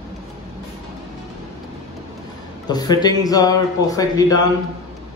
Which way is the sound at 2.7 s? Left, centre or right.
Centre.